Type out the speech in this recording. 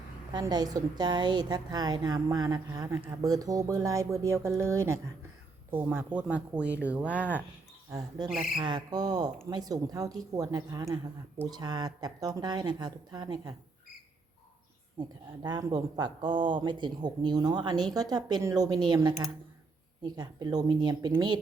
ท่านใดสนใจทักทายนามมานะคะนะคะ เบอร์โทรเบอร์ไลน์เบอร์เดียวกันเลยนะคะ โทรมาพูดมาคุยหรือว่าเรื่องราคาก็ไม่สูงเท่าที่ควรนะคะนะคะบูชาจับต้องได้นะคะ ทุกท่านนะคะ นี่ค่ะด้ามรวมฝักก็ไม่ถึง 6 นิ้วเนาะอันนี้ก็จะเป็นโลมิเนียมนะคะ นี่ค่ะ เป็นโลมิเนียมเป็นมีด